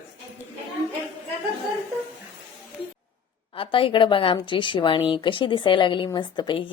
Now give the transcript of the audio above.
आता इकडे बघा, आमची शिवानी कशी दिसायला लागली मस्तपैकी.